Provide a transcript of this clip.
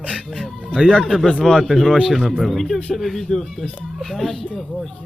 А як тебе звати, гроші на пиво? Видів, що на відео хтось? Дайте гроші.